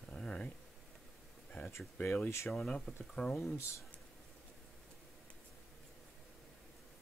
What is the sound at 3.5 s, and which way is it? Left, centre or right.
Speech, left.